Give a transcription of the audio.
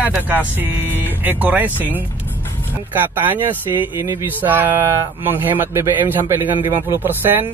Ada kasih Eco Racing. Katanya sih ini bisa menghemat BBM sampai dengan 50%.